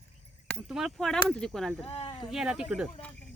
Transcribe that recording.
मग तुम्हाला फोडा म्हणतो ते कोणाला तर, तू गेला तिकडं.